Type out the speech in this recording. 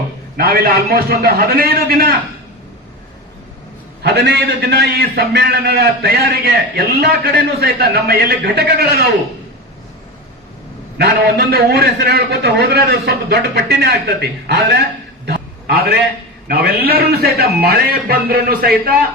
ನಾವಿಲ್ಲ ಆಲ್ಮೋಸ್ಟ್ ಒಂದು 15 ದಿನ ಈ ಸಮ್ಮೇಳನದ ತಯಾರಿಗೆ ಎಲ್ಲಾ ಕಡೆನೂ ಸಹಿತ ನಮ್ಮ ಎಲ್ಲಿ ಘಟಕಗಳದಾವು. ನಾನು ಒಂದೊಂದು ಊರ ಹೆಸರು ಹೇಳ್ಕೊತ ಹೋದ್ರೆ ಅದು ಸ್ವಲ್ಪ ದೊಡ್ಡ ಪಟ್ಟಿನೇ ಆಗ್ತತಿ. ಆದ್ರೆ ನಾವೆಲ್ಲರೂ ಸಹಿತ ಮಳೆ ಬಂದ್ರು ಸಹಿತ.